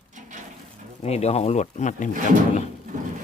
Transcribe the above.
นี่เดี๋ยวเราเอาลวดมัดนี่เหมือนกันนะ